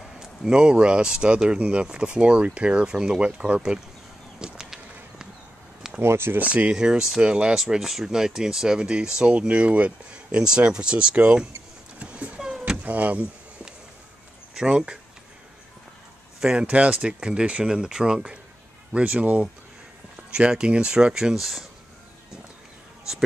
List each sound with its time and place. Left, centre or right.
0.2 s speech: centre
4.4 s bee: centre
6.0 s speech: right
6.4 s speech: right
6.7 s speech: centre
7.5 s speech: centre
12.0 s a sound: right
12.4 s power windows: centre
12.8 s speech: right
14.5 s speech: centre
16.3 s speech: centre
16.6 s speech: right; by 21.6 s centre